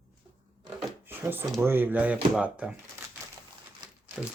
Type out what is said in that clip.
Що собою являє плата? Тут.